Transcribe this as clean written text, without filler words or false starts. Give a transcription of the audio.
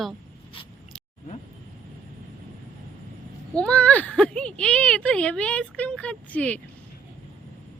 ওমা, এ তো heavy ice cream খাচ্ছে।